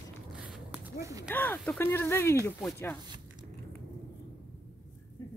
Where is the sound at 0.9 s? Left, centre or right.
Centre.